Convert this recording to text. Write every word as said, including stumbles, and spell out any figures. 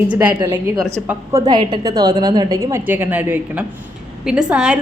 Aged ആയിട്ട് അല്ലെങ്കിൽ കുറച്ച് പക്വതായിട്ടൊക്കെ തോന്നണമെന്നുണ്ടെങ്കിൽ മറ്റേ കണ്ണാടി വെക്കണം. പിന്നെ സാരി.